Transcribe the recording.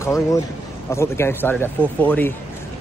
Collingwood. I thought the game started at 4:40.